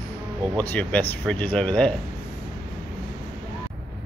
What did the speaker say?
Well, what's your best fridges over there?